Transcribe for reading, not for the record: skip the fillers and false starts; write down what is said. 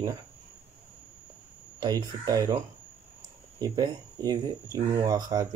Tight fit ஆயிரும். இப்போ இது ரிமூவ் ஆகாது.